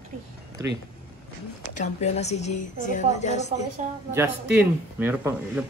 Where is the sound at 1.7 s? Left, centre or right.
Left.